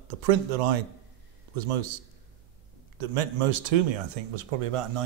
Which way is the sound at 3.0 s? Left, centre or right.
Right.